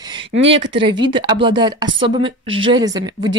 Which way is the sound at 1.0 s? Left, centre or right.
Centre.